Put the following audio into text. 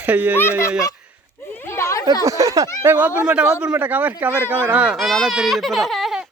ஐயோ ஐயோ ஐயோ. ஏய், ஓப்பன் மாட்டேன், ஓப்பன் மாட்டேன். Cover cover cover. ஆ, நல்லா தெரியுது இப்போதான்.